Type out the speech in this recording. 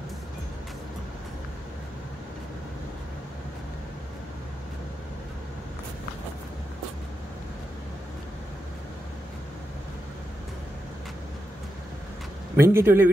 Main gate வெளியே.